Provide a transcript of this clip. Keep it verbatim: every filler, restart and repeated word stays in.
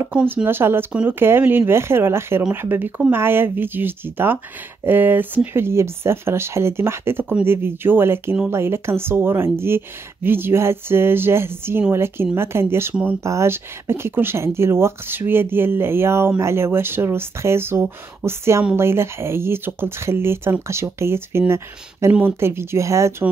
نتمنى ان شاء الله تكونوا كاملين بخير وعلى خير، ومرحبا بكم معايا في فيديو جديدة. أه سمحوا لي بزاف، راه شحال هادي ما حطيت لكم des vidéos، ولكن والله الا كنصور عندي فيديوهات جاهزين، ولكن ما كنديرش مونتاج، ما كيكونش عندي الوقت، شوية ديال العيا ومع العواشر و stress والصيام، والله الا عييت وقلت خليه تنلقى شي وقيت فين نمونطي الفيديوهات.